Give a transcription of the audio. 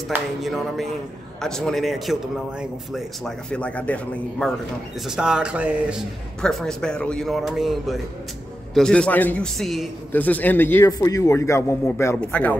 Thing, you know what I mean? I just went in there and killed them though. I ain't gonna flex. Like, I feel like I definitely murdered them. It's a style clash, preference battle, you know what I mean? But does this end, you see it. Does this end the year for you, or you got one more battle before? I got